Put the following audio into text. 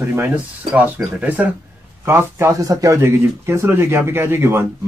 Sorry, minus cos square theta. इस तरह cos cos के साथ क्या हो जाएगी जी, कैंसिल हो जाएगी, यहाँ पे क्या आ जाएगी 1।